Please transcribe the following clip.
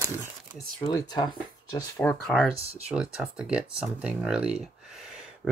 It's really tough. Just 4 cards. It's really tough to get something really,